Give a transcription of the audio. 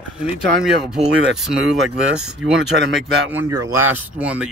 Anytime you have a pulley that's smooth like this, you want to try to make that one your last one that